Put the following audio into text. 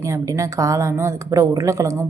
அப்படின்னா காளானும் அதுக்கப்புறம் உருளைக்கிழங்கும்.